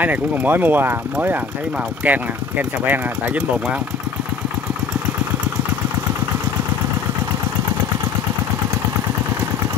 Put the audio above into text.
Cái này cũng còn mới mua à, mới à, thấy màu ken à, ken xà beng à, tại dính bùn á.